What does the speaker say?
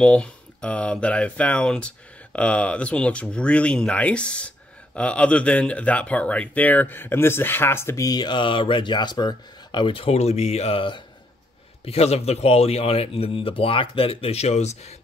That I have found. This one looks really nice, other than that part right there. And this has to be red jasper. I would totally be, because of the quality on it and then the black that it shows.